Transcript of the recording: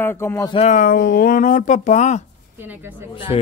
Como sea uno el papá. Tiene que aceptar.